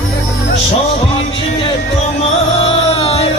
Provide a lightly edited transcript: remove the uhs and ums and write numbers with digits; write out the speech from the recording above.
সবই যে তোমার।